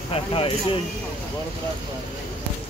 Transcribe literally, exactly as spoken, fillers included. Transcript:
এটাই।